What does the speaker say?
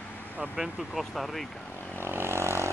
I've been to Costa Rica.